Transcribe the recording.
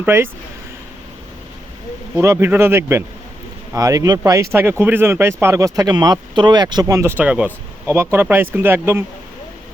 Price. পুরো ভিডিওটা দেখবেন। আর এগুলোর প্রাইস থাকে খুবই রিজনেবল প্রাইস, পার গজ থাকে মাত্র 150 টাকা গজ। অবাক করা প্রাইস কিন্তু একদম।